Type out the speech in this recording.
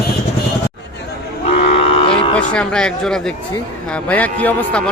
এই পাশে আমরা এক জোড়া দেখছি। ভাইয়া, কি অবস্থা?